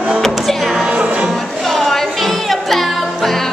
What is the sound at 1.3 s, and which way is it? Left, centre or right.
Music, centre.